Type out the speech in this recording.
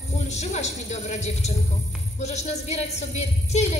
Ulżyłaś mi, dobra dziewczynko. Możesz nazbierać sobie tyle,